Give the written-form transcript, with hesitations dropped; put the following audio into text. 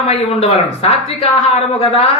ఉండవలను. సాత్విక ఆహారము కదా.